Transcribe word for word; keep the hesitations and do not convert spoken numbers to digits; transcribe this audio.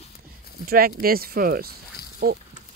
Drag this first. Oh.